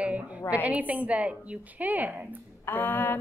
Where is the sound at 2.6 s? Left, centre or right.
Left.